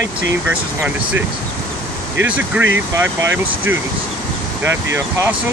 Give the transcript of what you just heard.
19 verses 1 to 6. It is agreed by Bible students that the Apostle